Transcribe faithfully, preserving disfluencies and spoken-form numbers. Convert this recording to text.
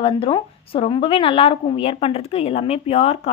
வந்துடும். ஸோ ரொம்பவே நல்லாயிருக்கும் வியர் பண்ணுறதுக்கு. எல்லாமே பியூர்.